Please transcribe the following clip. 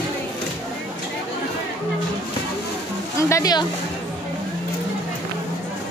Ang daddy oh.